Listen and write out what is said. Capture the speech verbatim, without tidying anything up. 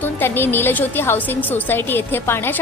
त्यांनी नीलज्योती housing society येथे पाण्याच्या.